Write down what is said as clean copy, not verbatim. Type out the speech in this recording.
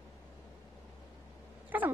ก็สง